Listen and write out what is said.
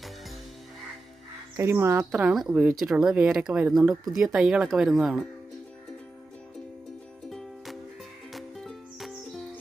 കരി മാത്രമാണ് ഉപയോഗിച്ചിട്ടുള്ളത്. വേരൊക്കെ വരുന്നുണ്ട്, പുതിയ തൈകളൊക്കെ വരുന്നതാണ്.